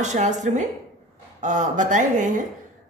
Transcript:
शास्त्र में बताए गए हैं।